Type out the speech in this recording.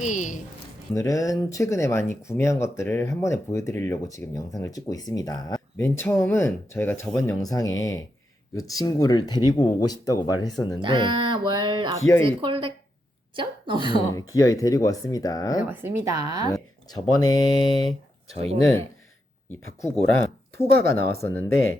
오늘은 최근에 많이 구매한 것들을 한 번에 보여드리려고 지금 영상을 찍고 있습니다. 맨 처음은 저희가 저번 영상에 이 친구를 데리고 오고 싶다고 말을 했었는데 짠, 월 아트 콜렉션? 네, 기어이 데리고 왔습니다. 네, 맞습니다. 네, 저번에 저희는 이 바쿠고랑 토가가 나왔었는데.